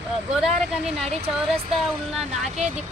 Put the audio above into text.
గోదావరిఖని నడి చౌరస్తా ఉన్న నాకే దిక్కు.